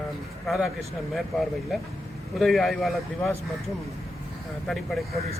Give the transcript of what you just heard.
ராதாகிருஷ்ணன் மேற்பார்வையில் உதவி ஆய்வாளர் திவாஸ் மற்றும் தனிப்படை போலீஸ்.